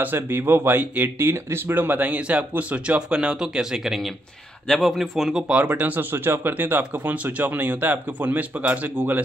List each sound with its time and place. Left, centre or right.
0.0 s speech: right; by 5.4 s centre
5.5 s speech: centre